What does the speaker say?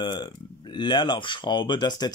Leerlaufschraube, dass der